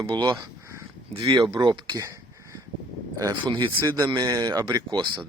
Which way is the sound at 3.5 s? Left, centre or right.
Right.